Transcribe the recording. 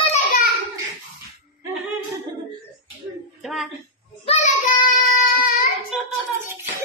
Bulaga! Diba? Bulaga!